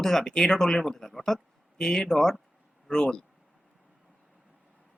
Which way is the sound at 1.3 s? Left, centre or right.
Centre.